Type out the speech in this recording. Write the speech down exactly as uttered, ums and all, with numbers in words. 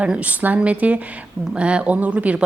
Üstlenmedi, e, onurlu bir